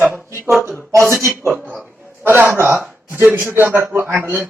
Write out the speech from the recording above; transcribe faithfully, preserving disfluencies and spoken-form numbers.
কি করতে হবে? পজিটিভ করতে হবে। তাহলে আমরা যে বিষয়টি আমরা একটু আন্ডারলাইন।